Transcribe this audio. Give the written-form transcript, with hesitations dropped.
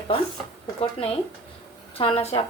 पण फुकट नाही, छान असे.